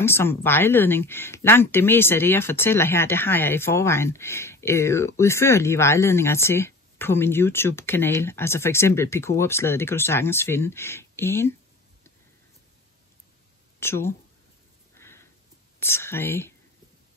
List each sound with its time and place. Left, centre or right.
0.0 s speech: centre
13.7 s speech: centre
15.0 s a sound: centre
15.8 s speech: centre